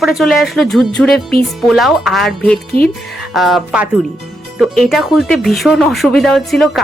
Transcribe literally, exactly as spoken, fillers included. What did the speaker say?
পরে চলে আসলো ঝুরঝুরে পিস পোলাও আর ভেটকির পাতুরি। তো এটা খুলতে ভীষণ অসুবিধা হচ্ছিল।